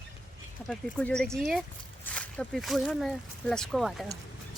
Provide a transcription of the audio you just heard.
આપણે પીકુ જોડે જઈએ તો પીકુ છે ને લસકો વાટે.